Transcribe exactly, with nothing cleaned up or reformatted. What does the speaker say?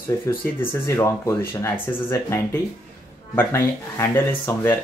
So if you see, this is the wrong position. Axis is at ninety, but my handle is somewhere.